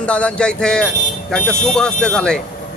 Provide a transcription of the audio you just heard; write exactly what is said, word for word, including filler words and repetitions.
दादांच्या इथे त्यांच्या शुभ हस्ते झालं आहे.